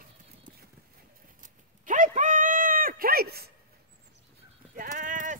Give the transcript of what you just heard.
Caper! Capes! Yes!